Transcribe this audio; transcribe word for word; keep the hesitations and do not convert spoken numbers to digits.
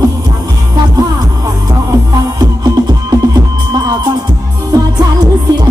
กับภาพกันก็ตั้ง มาฟังว่าฉันสิ